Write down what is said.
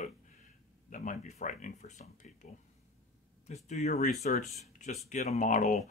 That might be frightening for some people. Just do your research, just get a model.